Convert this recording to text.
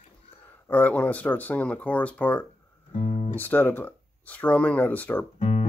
All right, when I start singing the chorus part, instead of strumming, I just start.